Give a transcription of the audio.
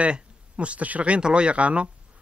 Mustashriqiinta loo yaqaano.